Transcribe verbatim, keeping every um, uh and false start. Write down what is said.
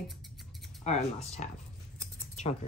Are a must-have. Chunker.